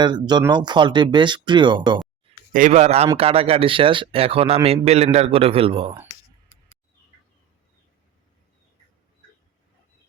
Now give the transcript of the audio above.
জন্য ফলটি বেশ প্রিয়। এইবার আম কাটাকাটি শেষ, এখন আমি ব্লেন্ডার করে ফেলবো।